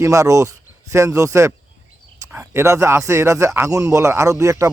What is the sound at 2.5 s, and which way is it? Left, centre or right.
Speech, right.